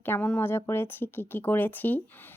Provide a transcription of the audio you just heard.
কেমন মজা করেছি, কি কি করেছি।